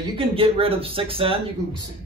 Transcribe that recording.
You can get rid of 6N, you can